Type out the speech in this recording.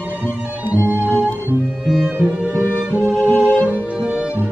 (no speech)